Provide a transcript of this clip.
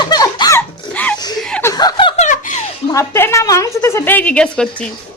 ভাতে না মাংসতে সেটাই জিজ্ঞেস করছি।